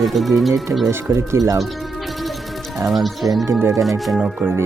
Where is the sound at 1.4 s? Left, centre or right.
Right.